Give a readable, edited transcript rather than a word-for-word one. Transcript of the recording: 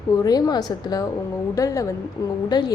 ஒரே மாதத்தில் உங்கள் உடலில் வந்து உங்கள் உடல்.